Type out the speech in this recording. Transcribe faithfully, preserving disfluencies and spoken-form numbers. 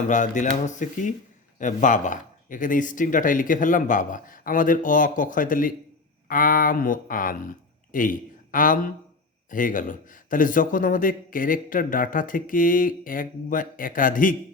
আমরা দিলাম হচ্ছে কি বাবা। এখানে স্ট্রিং ডাটায় লিখে ফেললাম বাবা। আমাদের অ ক খ, তাহলে আম আম, এই আম হয়ে গেল। তাহলে যখন আমাদের ক্যারেক্টার ডাটা থেকে এক বা একাধিক।